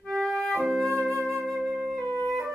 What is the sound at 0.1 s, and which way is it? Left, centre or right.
Music, centre.